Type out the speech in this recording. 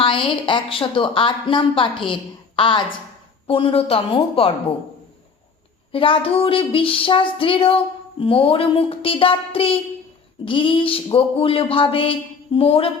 মায়ের 108 নাম পাঠের আজ 15তম পর্ব। রাধুর বিশ্বাস দৃঢ় মোর মুক্তিদাত্রী, গিরিশ গোকুল ভাবে মোর।